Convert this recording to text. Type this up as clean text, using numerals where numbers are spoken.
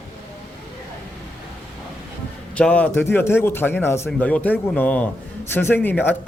자, 드디어 대구탕이 나왔습니다. 요 대구는 선생님이